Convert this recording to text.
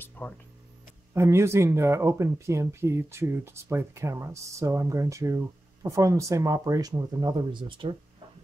Part. I'm using OpenPnP to display the cameras, so I'm going to perform the same operation with another resistor.